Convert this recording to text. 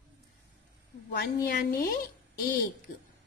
One यानी एक।